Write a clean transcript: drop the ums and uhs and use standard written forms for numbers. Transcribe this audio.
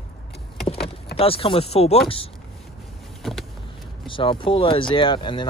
It does come with 4 books. So I'll pull those out and then